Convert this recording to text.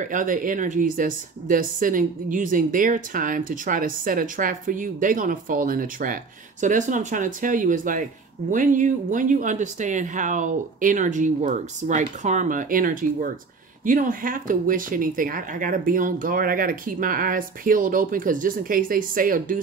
Other energies that's sitting using their time to try to set a trap for you, they're going to fall in a trap. So that's what I'm trying to tell you is like when you understand how energy works, right? Karma, energy works. You don't have to wish anything. I got to be on guard. I got to keep my eyes peeled open because just in case they say or do